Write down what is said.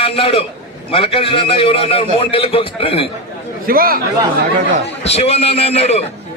అన్నాడు, మల్లికార్జున అన్న ఎవరు అన్నారు 3 నెలలకు ఒకసారి. శివన్న అన్నాడు.